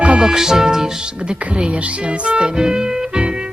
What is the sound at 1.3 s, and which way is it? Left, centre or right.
Speech, right.